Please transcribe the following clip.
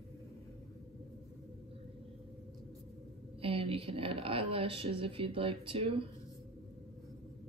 And you can add eyelashes if you'd like to.